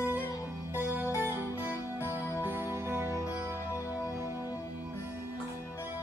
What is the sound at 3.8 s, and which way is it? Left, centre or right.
Music, left.